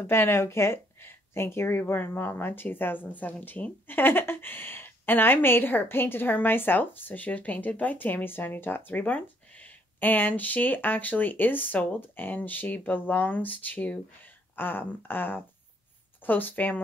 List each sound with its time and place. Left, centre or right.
0.0 s speech: left
9.0 s speech: left